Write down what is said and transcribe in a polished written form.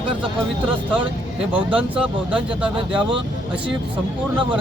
प्रकारचं पवित्र स्थळ हे बौद्धांच्या ताब्यात द्यावं अशी संपूर्ण.